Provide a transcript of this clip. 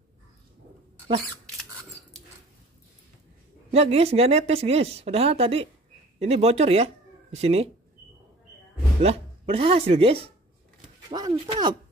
Lah. Nggak guys, nggak netes guys. Padahal tadi ini bocor ya di sini. Lah, berhasil guys. Mantap.